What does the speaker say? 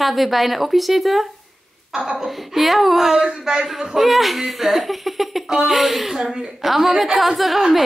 Gaat weer bijna op je zitten. Oh. Ja hoor. Oh, ze bijten me gewoon in de lippen. Oh, ik ga nu... Allemaal met tante Romee.